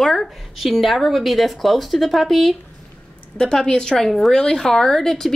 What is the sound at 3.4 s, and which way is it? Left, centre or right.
Speech, centre.